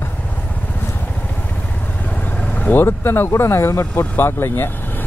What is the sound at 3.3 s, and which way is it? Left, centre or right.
Speech, left.